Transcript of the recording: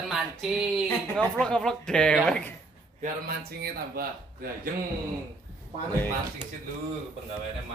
Mancing. Ngevlog dewek. Biar mancingnya tambah gayeng. Mancing sih dulu penggaweannya.